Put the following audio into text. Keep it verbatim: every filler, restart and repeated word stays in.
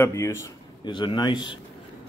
W's is a nice